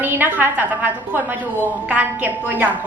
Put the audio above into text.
นี้นะคะจ๋าจะพาทุกคนมาดูการเก็บตัวอย่างของ